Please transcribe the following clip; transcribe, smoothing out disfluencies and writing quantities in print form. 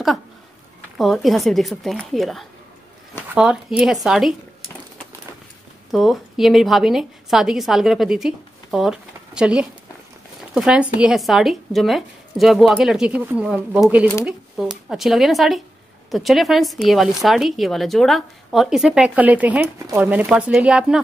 का, और इधर से भी देख सकते हैं, ये रहा। और ये है साड़ी, तो ये मेरी भाभी ने शादी की सालगिरह पर दी थी। और चलिए तो फ्रेंड्स ये है साड़ी जो मैं जो है वो आगे लड़की की बहू के लिए दूंगी। तो अच्छी लग रही है ना साड़ी। तो चलिए फ्रेंड्स ये वाली साड़ी, ये वाला जोड़ा, और इसे पैक कर लेते हैं। और मैंने पर्स ले लिया अपना।